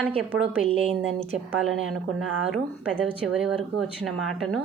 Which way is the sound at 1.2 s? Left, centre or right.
Centre.